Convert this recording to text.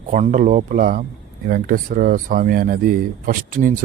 కొండ లోపల వెంకటేశ్వర స్వామి అనేది ఫస్ట్ నుంచి.